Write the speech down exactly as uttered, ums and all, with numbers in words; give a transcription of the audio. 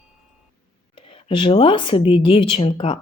Жила собі дівчинка.